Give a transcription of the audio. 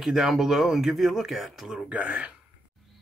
You down below and give you a look at the little guy.